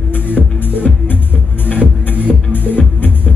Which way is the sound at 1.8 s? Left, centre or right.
Right.